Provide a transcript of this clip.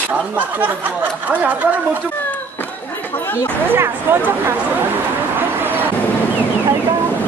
나는 낙서가 좋아. 아니, 아빠는 뭐 좀.